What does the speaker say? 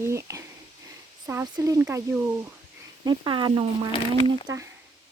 สาวสุรินทร์ก็อยู่ ในป่าหน่อไม้นะจ๊ะ